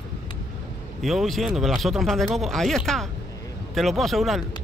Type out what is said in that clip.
Yo voy diciendo que las otras matas de coco, ahí está, te lo puedo asegurar.